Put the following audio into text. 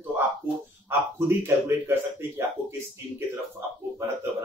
तो आपको आप खुद ही कैलकुलेट कर सकते हैं कि आपको किस टीम की तरफ आपको बढ़त।